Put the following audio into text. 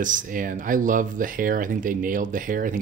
And I love the hair. I think they nailed the hair. I think